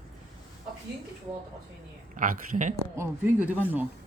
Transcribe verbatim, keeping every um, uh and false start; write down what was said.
아, 비행기 좋아하더라, 제니. 아, 그래? 어, 비행기 어디 갔노?